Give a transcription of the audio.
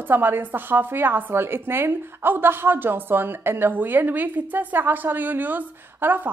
مؤتمر صحافي عصر الاثنين، أوضح جونسون أنه ينوي في 19 يوليوز رفع.